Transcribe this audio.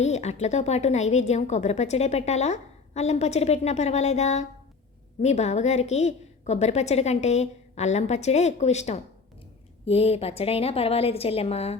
అట్లతో పాటు నైవేద్యం కొబ్బరి పచ్చడే పెట్టాలా, అల్లం పచ్చడి పెట్టినా పర్వాలేదా? మీ బావగారికి కొబ్బరి పచ్చడి కంటే అల్లం పచ్చడే ఎక్కువ ఇష్టం. ఏ పచ్చడైనా పర్వాలేదు చెల్లెమ్మా.